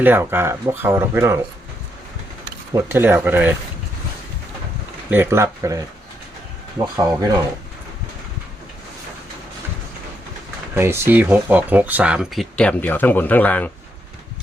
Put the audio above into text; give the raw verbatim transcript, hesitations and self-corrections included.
แล้วก็บ่เข้าดอกพี่น้อง หมดที่แล้วก็เลย เลขลับก็เลย บ่เข้าพี่น้อง ให้สี่หกออกหกสามผิดแต้มเดียวทั้งบนทั้งล่าง